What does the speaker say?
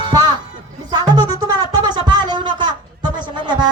पा, मी सांगत होते तुम्हाला तमाशा पाहायला येऊ नका. तमाशा मधल्या बाया.